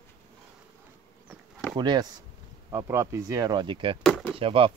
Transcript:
Cules aproape zero, adică ceva.